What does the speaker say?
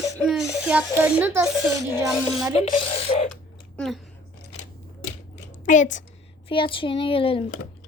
Fiyatlarını da söyleyeceğim bunların. Evet. Fiyat şeyine gelelim.